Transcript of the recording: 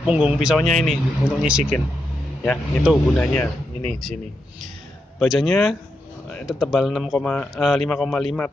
Punggung pisaunya ini untuk nyisikin ya, itu gunanya ini di sini. Bajanya itu tebal 5,5.